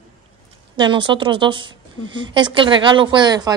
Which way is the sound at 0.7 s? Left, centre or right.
Centre.